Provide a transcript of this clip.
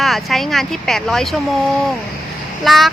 ใช้งานที่ 800 ชั่วโมง รา